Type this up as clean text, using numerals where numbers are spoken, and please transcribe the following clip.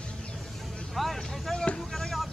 भाई ऐसे ही मुंह करेगा।